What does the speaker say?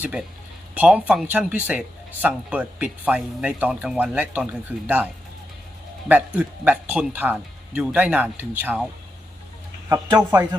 21 พร้อมฟังก์ชันพิเศษสั่งเปิดปิดไฟในตอนกลางวันและตอนกลางคืนได้ แบตอึดแบตทนทานอยู่ได้นานถึงเช้า ครับเจ้าไฟถ